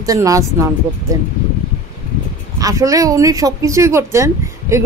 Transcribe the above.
না স্নান করতেন। আসলে উনি সব কিছুই করতেন।